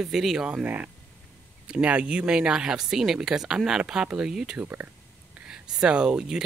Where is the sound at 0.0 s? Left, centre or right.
Centre.